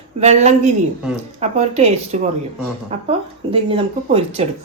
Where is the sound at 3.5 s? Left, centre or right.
Centre.